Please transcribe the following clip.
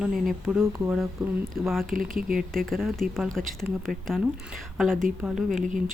నేను ఎప్పుడూ గోడకు, వాకిలికి, గేట్ దగ్గర దీపాలు ఖచ్చితంగా పెడతాను. అలా దీపాలు వెలిగించి.